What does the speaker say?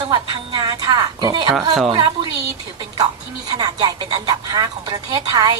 จังหวัดพังงาค่ะ อยู่ในอำเภอคุระบุรี ถือเป็นเกาะที่มีขนาดใหญ่เป็นอันดับ 5 ของประเทศไทย